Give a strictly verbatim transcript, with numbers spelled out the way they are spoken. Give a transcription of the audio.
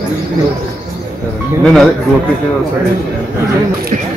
నేను అదే గోపికి ఒకసారి.